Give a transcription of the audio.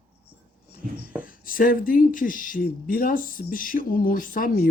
Sevdiğin kişi biraz bir şey umursamıyor.